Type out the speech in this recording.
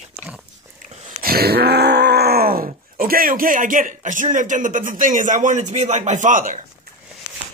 Okay, I get it. I shouldn't have done that, but the thing is, I wanted to be like my father.